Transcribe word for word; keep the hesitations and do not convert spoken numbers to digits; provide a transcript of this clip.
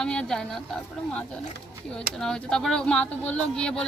আমি আর যাই না। তারপরে মা জানে কি হয়েছে না হয়েছে। তারপরে মা তো বললো গিয়ে বলে।